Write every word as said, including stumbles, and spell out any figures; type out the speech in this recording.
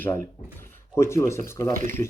Жаль. Хотілося б сказати щось.